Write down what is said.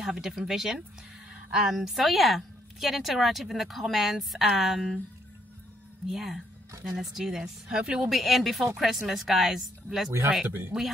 Have a different vision. So yeah, get interactive in the comments. Yeah, and let's do this. Hopefully we'll be in before Christmas, guys. Let's pray. We have to be. We